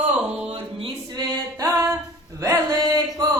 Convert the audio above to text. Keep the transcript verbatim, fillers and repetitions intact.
Великодні свята, велико.